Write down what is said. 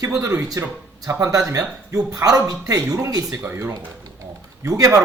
키보드로 위치로 자판 따지면 요 바로 밑에 요런 게 있을 거예요. 요런 거. 요게 바로.